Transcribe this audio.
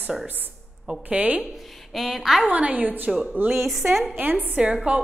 Answers, okay? And I want you to listen and circle.